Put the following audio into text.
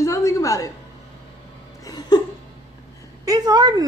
Don't think about it. It's hard.